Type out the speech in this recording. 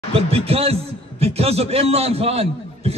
But because of Imran Khan,